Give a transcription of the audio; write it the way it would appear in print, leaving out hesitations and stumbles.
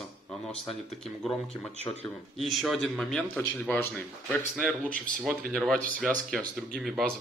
Оно станет таким громким, отчетливым. И еще один момент очень важный. Peg snare лучше всего тренировать в связке с другими базовыми.